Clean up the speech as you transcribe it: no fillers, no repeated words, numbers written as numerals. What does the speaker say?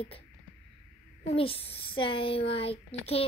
Let me say, like, you can't.